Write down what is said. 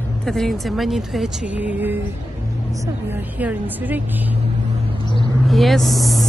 ད་དེ་རིང་མཛེས་མ་གཉིས་ཐུག་ཡ་བྱེད་ཀྱི་ཡོད། So we are here in Zurich. Yes.